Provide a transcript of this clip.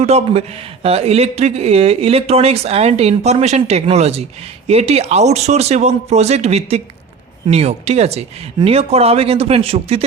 Of Electronics and Information Technology. এটি outsource এবং project ভিত্তিক নিয়োগ, ঠিক আছে? নিয়োগ করা হবে কিন্তু ফ্রেন্ড চুক্তিতে।